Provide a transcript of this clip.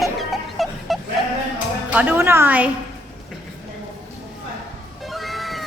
ขอดูหน่อย